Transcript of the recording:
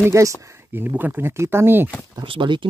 Ini guys, ini bukan punya kita nih. Kita harus balikin.